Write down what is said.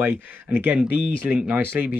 And again, these link nicely.